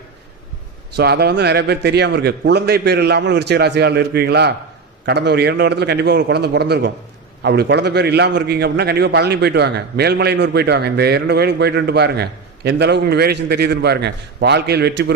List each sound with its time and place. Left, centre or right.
0.9 s a man's voice: right